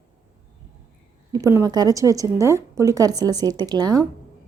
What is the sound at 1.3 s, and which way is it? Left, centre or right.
Speech, centre.